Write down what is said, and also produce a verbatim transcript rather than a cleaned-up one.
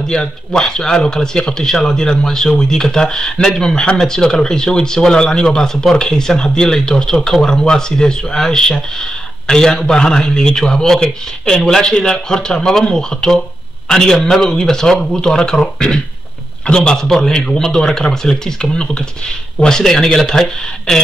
Haddii aad wax su-aal oo kale sii qabto, insha Allah haddii aad ma soo weydii kartaa. Najma Maxamed sidoo kale waxay soo weydiisay: walaal, anigoo baasaboorka haysan haddii lay doorto ka waran, waa sidee? Su-aasha ayaan u baahanahay in laiga jawaabo. Okay, walaashayda, horta maba muuqato, aniga maba ogiba sabab lagu dooran karo adoon baasaboor lahayn. Laguma dooran karaba, selectees kama noqon kartid, waa siday aniga ila tahay.